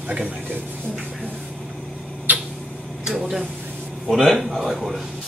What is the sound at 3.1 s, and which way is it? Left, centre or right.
Speech, centre.